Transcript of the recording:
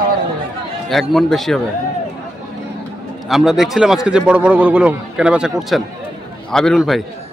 এক মণ বেশি হবে। আমরা দেখছিলাম আজকে যে বড় বড় গরুগুলো কেনাবেচা করছেন আবিরুল ভাই।